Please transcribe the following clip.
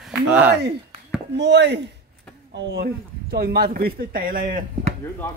មួយមួយអូយចុយមកសវិសទៅតែលេ។